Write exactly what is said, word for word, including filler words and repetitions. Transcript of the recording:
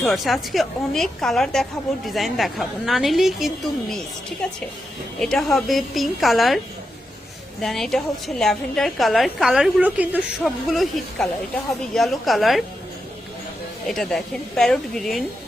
আজকে অনেক কালার দেখাবো, ডিজাইন দেখাবো, না নিলেই কিন্তু মিস, ঠিক আছে? এটা হবে পিঙ্ক কালার, দেন এটা হচ্ছে ল্যাভেন্ডার কালার। কালারগুলো কিন্তু সবগুলো হিট কালার। এটা হবে ইয়েলো কালার, এটা দেখেন প্যারট গ্রিন।